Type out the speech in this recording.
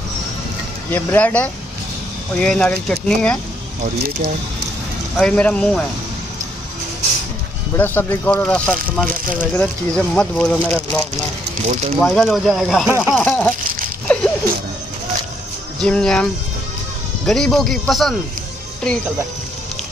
ये ब्रेड है और ये नारियल चटनी है। और ये क्या है? और ये मेरा मुंह है। बड़ा सब रिकॉर्ड और सब तुम्हारे घर पे गलत चीज़ें मत बोलो मेरे ब्लॉग में, वायरल हो जाएगा। जिम जैम गरीबों की पसंद ट्री चल।